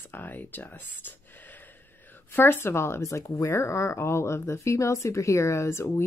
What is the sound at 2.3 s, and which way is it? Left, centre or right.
Speech, left.